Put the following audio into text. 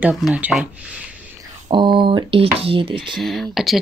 दब ना जाए। और एक ये देखिए, अच्छा।